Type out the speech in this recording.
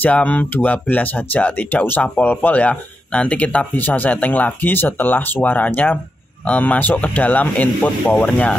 jam 12 saja, tidak usah pol-pol ya. Nanti kita bisa setting lagi setelah suaranya masuk ke dalam input powernya.